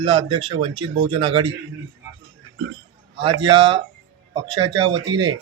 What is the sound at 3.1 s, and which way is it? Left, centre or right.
Speech, centre.